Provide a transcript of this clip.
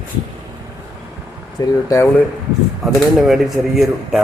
ചെറിയൊരു ടേബിള്, അതിന് തന്നെ വേണ്ടി ചെറിയൊരു.